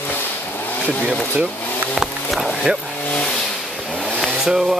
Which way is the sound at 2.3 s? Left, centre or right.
Centre.